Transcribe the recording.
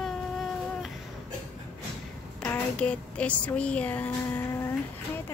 Target is real. Hi.